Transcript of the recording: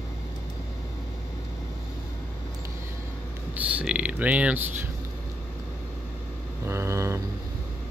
Let's see, advanced.